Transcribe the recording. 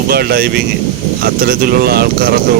Diving അത്തരത്തിലുള്ള ആൾക്കാരൊക്കെ.